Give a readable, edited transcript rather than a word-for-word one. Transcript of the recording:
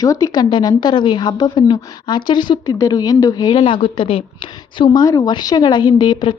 ಜ್ಯೋತಿ ಕಂಡ ನಂತರವೇ ಹಬ್ಬವನ್ನು ಆಚರಿಸುತ್ತಿದ್ದರು ಎಂದು ಹೇಳಲಾಗುತ್ತದೆ. ಸುಮಾರು ವರ್ಷಗಳ ಹಿಂದೆ.